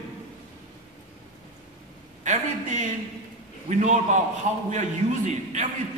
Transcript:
Everything we know about how we are using everything.